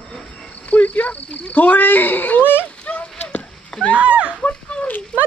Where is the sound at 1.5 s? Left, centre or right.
Left.